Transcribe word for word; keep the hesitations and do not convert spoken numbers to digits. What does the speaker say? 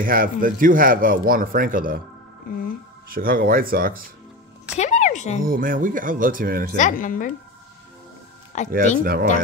They have, they do have uh, Wander Franco though. Mm. Chicago White Sox. Tim Anderson. Oh man, we got, I love Tim Anderson. Is that numbered? I think yeah, it's numbered.